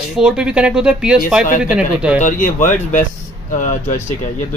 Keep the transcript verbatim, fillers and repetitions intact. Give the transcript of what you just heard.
Four पे भी connect होता है, P S five पे भी कनेक्ट होता है। और ये world's best joystick है ये।